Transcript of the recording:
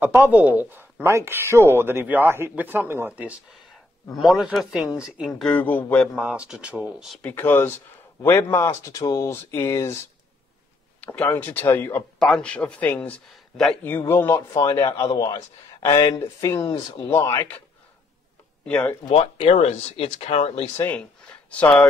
Above all, make sure that if you are hit with something like this, monitor things in Google Webmaster Tools, because Webmaster Tools is going to tell you a bunch of things that you will not find out otherwise. And things like, you know, what errors it's currently seeing. So